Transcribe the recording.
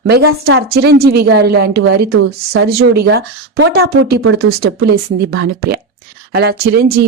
Megastar Chiranjeevi గారి లాంటి వారితో సరిజోడిగా పోటాపోటీ పడుతూ స్టెప్పులేసింది భానుప్రియ. అలా చిరంజీవి.